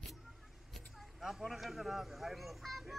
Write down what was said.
Tamponu kırdın abi. Hayırlı olsun.